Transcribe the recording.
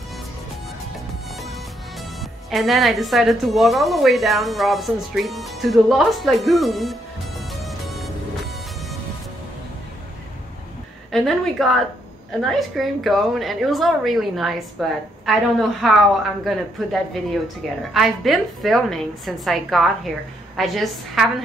And then I decided to walk all the way down Robson Street to the Lost Lagoon. And then we got an ice cream cone, and it was all really nice, but I don't know how I'm gonna put that video together. I've been filming since I got here. I just haven't